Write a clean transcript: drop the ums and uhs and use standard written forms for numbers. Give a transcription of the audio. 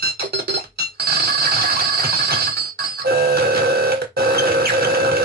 (no speech)